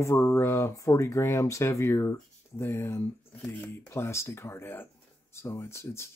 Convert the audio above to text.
Over 40 grams heavier than the plastic Hardhat. So it's